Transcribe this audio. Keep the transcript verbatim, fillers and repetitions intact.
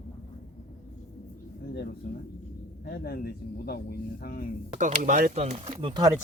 현재로서는 해야 되는데 지금 못하고 있는 상황입니다. 아까 거기 말했던 로타리.